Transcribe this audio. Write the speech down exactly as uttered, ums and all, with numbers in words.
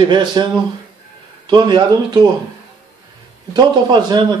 Estiver sendo torneada no torno. Então estou fazendo.